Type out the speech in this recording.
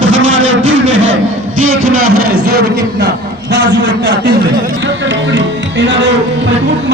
हमारे दिल में है, देखना है जोर कितना बाजुए कातिल में। એનારે.